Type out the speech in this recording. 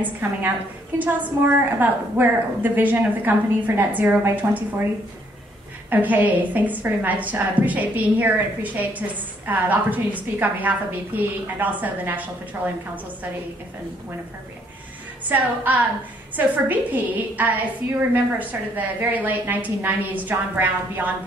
Coming out. Can you tell us more about where the vision of the company for net zero by 2040? Okay, thanks very much. I appreciate being here and appreciate the opportunity to speak on behalf of BP and also the National Petroleum Council study, if and when appropriate. So for BP, if you remember sort of the very late 1990s, John Brown Beyond